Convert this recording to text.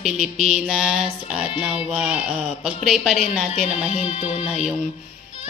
Pilipinas at nawa pag-pray pa rin natin na mahinto na yung